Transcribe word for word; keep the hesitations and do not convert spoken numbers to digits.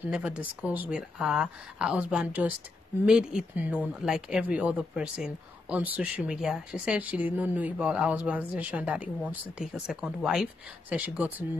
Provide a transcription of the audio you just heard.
Never discussed with her. Her husband just made it known like every other person on social media. She said she did not know about her husband's decision that he wants to take a second wife. Said she got to